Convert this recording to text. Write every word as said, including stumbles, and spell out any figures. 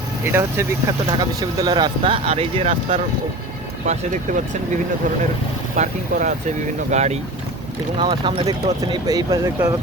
এটা হচ্ছে বিখ্যাত ঢাকা বিশ্ববিদ্যালয়ের রাস্তা। আর এই যে রাস্তার পাশে দেখতে পাচ্ছেন বিভিন্ন ধরনের পার্কিং করা আছে, বিভিন্ন গাড়ি, এবং আমার সামনে দেখতে পাচ্ছেন এই এই পাশে দেখতে।